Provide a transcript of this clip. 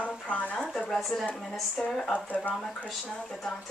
Dharmaprana, the resident minister of the Ramakrishna Vedanta